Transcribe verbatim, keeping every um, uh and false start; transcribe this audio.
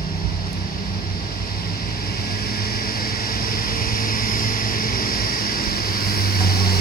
(no speech)